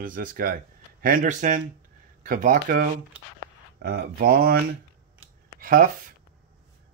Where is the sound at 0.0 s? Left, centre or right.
Right.